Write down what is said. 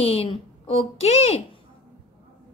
Okay.